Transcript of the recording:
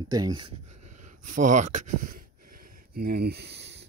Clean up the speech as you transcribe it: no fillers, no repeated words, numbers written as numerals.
Thing. Fuck. And then.